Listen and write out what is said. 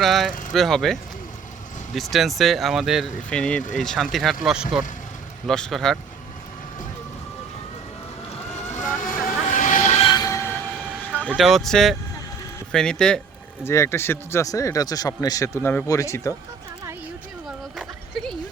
প্রায় হবে ডিস্টেন্সে আমাদের ফেনীর এই শান্তিরহাট লস্করহাট। এটা হচ্ছে ফেনীতে যে একটা সেতু আছে, এটা হচ্ছে স্বপ্নের সেতু নামে পরিচিত।